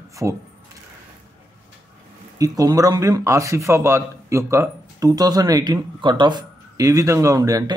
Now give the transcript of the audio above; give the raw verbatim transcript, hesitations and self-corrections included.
four. ఈ కొమరం భీం ఆసిఫాబాద్ యొక్క two thousand eighteen cut off ఏ విధంగా ఉండే అంటే.